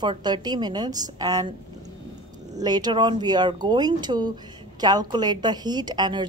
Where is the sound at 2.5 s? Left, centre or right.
Centre.